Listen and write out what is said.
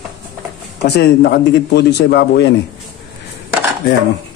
Kasi nakadikit po dito sa ibabaw yan eh. Ayan, oh.